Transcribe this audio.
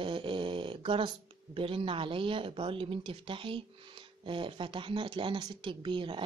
جرس بيرن عليا، بقول لبنتي افتحي. فتحنا، تلاقينا ست كبيرة.